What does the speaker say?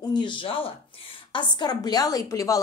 Унижала, оскорбляла и поливала.